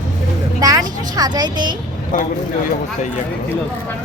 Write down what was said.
দাঁড়ান, একটু সাজাই দেই। ওই অবস্থায়।